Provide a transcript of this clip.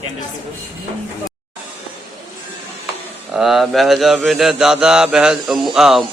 মেহজাবিনের দাদা।